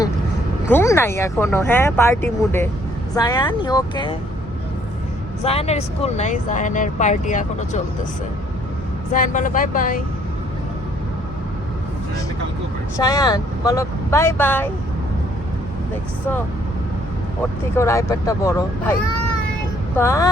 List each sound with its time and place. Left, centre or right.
0.7 s speech: centre
5.4 s speech: centre
9.1 s speech: left
13.0 s speech: centre
17.7 s speech: centre
20.0 s speech: centre